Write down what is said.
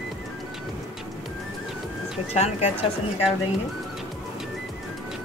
इसको छान के अच्छा से निकाल देंगे।